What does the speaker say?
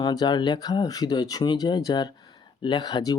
যার লেখা হৃদয় ছুঁয়ে যায়, যার লেখা জীবন।